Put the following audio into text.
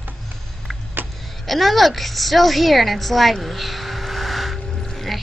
And then look, it's still here and it's laggy. And I